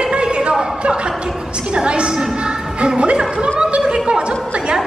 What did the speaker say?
たいけど、今日は結婚式じゃないし、お姉さん熊本の結婚はちょっと嫌。